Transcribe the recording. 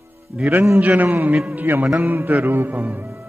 Niranjanam Nityamanantarupam.